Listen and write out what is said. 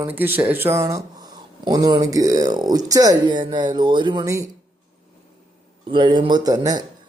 മണിക്ക് ശേഷമാണോ 3 മണിക്ക് ഉച്ച കഴിയുന്നായാലും 1 മണി കഴിയുമ്പോൾ തന്നെ.